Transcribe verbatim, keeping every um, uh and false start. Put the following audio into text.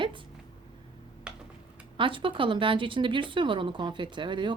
Aç bakalım. Bence içinde bir sürü var onun konfeti. Öyle yok.